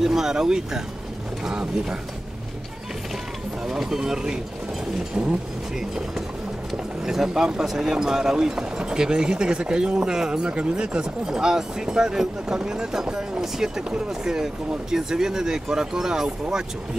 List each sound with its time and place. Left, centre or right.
0.0 s speech: centre
3.6 s speech: centre
5.8 s speech: centre